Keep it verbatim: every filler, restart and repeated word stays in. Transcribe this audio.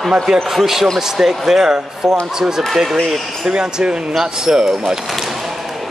Might be a crucial mistake there. Four on two is a big lead. Three on two, not so much.